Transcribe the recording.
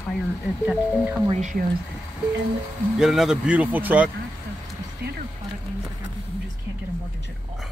Higher debt to income ratios. And Yet another beautiful truck. Access to the standard product means that there are people who just can't get a mortgage at all.